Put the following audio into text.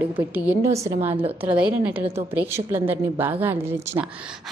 అడుగుపెట్టి ఎన్నో సినిమాల్లో తనదైన నటనతో ప్రేక్షకులందరినీ బాగా అలరించిన.